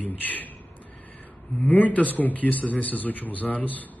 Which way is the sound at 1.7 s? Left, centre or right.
Left.